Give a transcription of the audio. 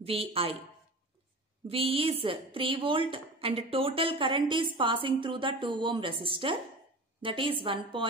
Vi. V is 3 volt and total current is passing through the 2 ohm resistor, that is 1.